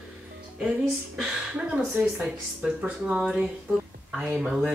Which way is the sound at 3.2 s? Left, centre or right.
Centre.